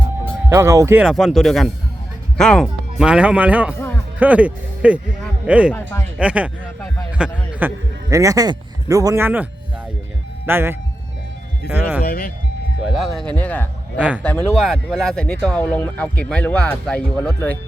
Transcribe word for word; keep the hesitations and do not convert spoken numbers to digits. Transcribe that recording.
แต่ว่าก็โอเคละฟอนต์ตัวเดียวกัน เฮ้ามาแล้วมาแล้วเฮ้ยเฮ้ยเฮ้ย เป็นไง ดูผลงานด้วย ได้อยู่ยัง ได้ไหม เออ สวยไหม สวยแล้วไงแค่นี้แหละ อ่ะ แต่ไม่รู้ว่าเวลาเสร็จนี้ต้องเอาลงเอาเก็บไหมหรือว่าใส่อยู่กับรถเลย